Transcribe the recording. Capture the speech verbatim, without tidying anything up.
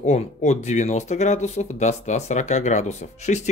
Он от девяноста градусов до ста сорока градусов.